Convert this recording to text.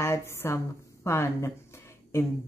Had some fun in.